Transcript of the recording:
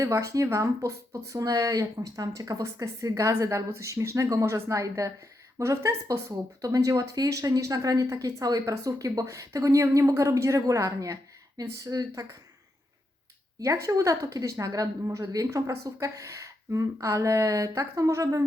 Właśnie Wam podsunę jakąś tam ciekawostkę z tych gazet albo coś śmiesznego może znajdę. Może w ten sposób to będzie łatwiejsze niż nagranie takiej całej prasówki, bo tego nie mogę robić regularnie. Więc tak, jak się uda, to kiedyś nagram, może większą prasówkę, ale tak to może bym